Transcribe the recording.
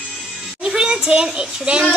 When you put it in the tin, it should end